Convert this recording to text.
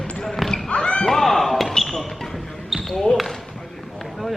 와. 오.